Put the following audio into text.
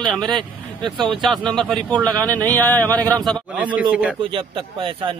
हमारे 149 नंबर पर रिपोर्ट लगाने नहीं आया हमारे ग्राम सभा। हम लोगों को जब तक पैसा।